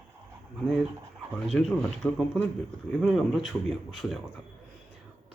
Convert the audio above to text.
মানে horizontal vertical component বের করতে হবে। এবারে আমরা ছবি আঁকবো, সোজা কথা।